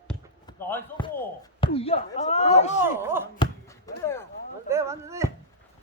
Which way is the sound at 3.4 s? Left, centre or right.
Centre.